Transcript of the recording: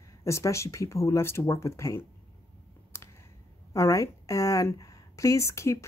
especially people who loves to work with paint. All right, and please keep